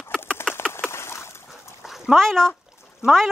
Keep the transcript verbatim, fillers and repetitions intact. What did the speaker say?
Milo! Milo!